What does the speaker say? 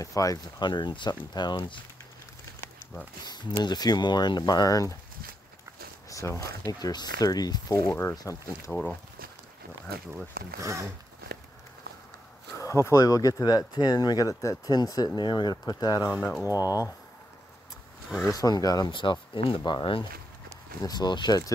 500 and something pounds. But there's a few more in the barn. So I think there's 34 or something total. I don't have the list in front of me. Hopefully we'll get to that tin. We got that tin sitting there. We got to put that on that wall. Well, this one got himself in the barn. In this little shed.